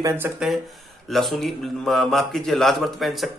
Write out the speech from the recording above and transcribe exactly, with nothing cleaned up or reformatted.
पहन सकते हैं, लहसुनी माफ कीजिए लाजवर्त पहन सकते।